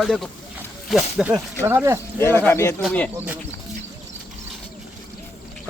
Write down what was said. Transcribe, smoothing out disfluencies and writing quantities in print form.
દેખો. બે, બે, લખા બે. બે લખા બે, તું બે.